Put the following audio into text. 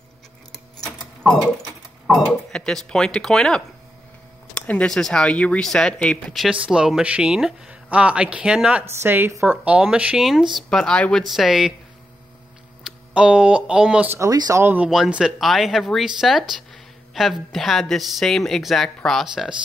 At this point to coin up. And this is how you reset a Pachislo machine. I cannot say for all machines, but I would say, almost at least all of the ones that I have reset have had this same exact process.